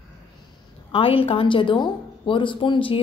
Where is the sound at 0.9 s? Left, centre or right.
Left.